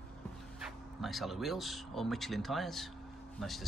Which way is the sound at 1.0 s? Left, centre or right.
Centre.